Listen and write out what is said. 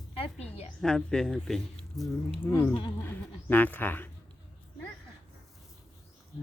Happy ya. Happy, happy. Nakha. Nakha.